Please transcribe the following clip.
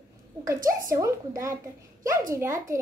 Укатился он куда-то, я в девятый.